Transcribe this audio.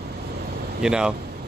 You know.